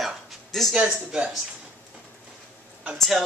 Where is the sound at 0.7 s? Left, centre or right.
Centre.